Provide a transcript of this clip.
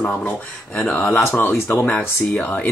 Phenomenal. And last but not least, double Maxi.